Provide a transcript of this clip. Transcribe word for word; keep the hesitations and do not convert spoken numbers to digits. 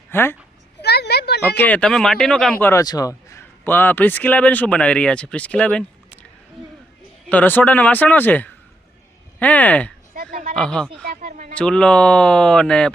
હે, ઓકે, તમે માટીનું કામ કરો છો. પ- પ્રિસ્કિલાબેન શું બનાવી રહ્યા છે? પ્રિસ્કિલાબેન, તો રસોડાના વાસણો છે? હે, અહા. ચૂલો ને.